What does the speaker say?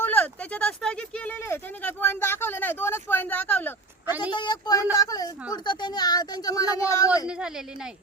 त्याच्यात स्थगित केलेले, त्यांनी काही पॉईंट दाखवले नाही, दोनच पॉईंट दाखवलं, त्याच्यात एक पॉईंट दाखवलं, पुढचं त्यांनी त्यांच्या मनाने लावलंय. मोजणी झालेली नाही.